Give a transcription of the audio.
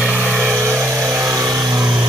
(no speech)